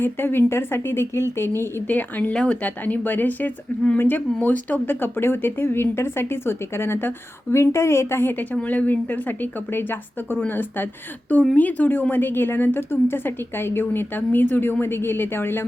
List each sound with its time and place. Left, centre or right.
0.0 s speech: left
1.9 s speech: left